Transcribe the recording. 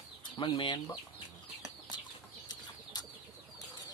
มันแม่นบ่